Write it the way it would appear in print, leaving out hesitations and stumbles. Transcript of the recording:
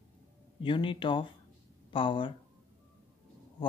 Unit of power.